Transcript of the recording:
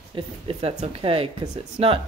If that's okay, because it's not.